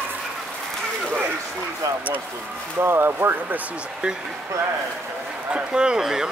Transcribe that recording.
He sneezed out once with me. No, at work, I've been sneezing. Quit playing with me. I'm